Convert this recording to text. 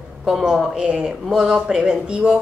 Como modo preventivo.